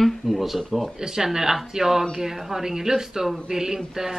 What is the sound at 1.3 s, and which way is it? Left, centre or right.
Speech, centre.